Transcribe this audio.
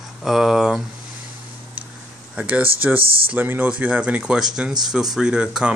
I guess just let me know if you have any questions. Feel free to comment.